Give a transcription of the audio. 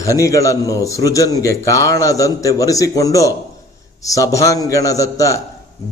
ಹನಿಗಳನ್ನು ಸೃಜನ್ಗೆ ಕಾಣದಂತೆ ಒರೆಸಿಕೊಂಡು ಸಭಾಂಗಣದತ್ತ.